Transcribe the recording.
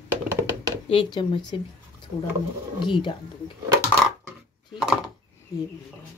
एक चम्मच से भी थोड़ा मैं घी डाल दूँगी, ठीक है। ये।